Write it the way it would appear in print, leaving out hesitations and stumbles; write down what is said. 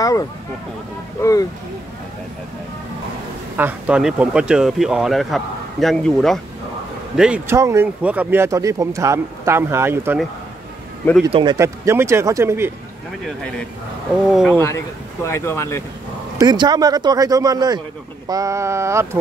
เลย เออ อ่ะตอนนี้ผมก็เจอพี่อ๋อแล้วนะครับ ยังอยู่เนาะ เดี๋ยวอีกช่องหนึ่งผัวกับเมียตอนนี้ผมถามตามหาอยู่ตอนนี้ ไม่รู้อยู่ตรงไหนแต่ยังไม่เจอเขาใช่ไหมพี่ ยังไม่เจอใครเลย โอ้ เข้ามานี่ตัวใครตัวมันเลย ตื่นเช้ามาก็ตัวใครตัวมันเลย ตัวใครตัวมัน ปาดโถ